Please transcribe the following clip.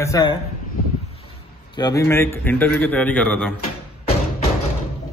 ऐसा है कि अभी मैं एक इंटरव्यू की तैयारी कर रहा था।